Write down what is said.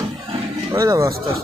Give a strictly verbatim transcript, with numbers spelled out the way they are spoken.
হয়ে যাবে আস্তে আস্তে।